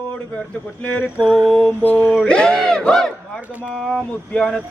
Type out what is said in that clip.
Perth കുറ്റിലേറി പോകുമ്പോൾ മാർഗമാം ഉദ്യാന.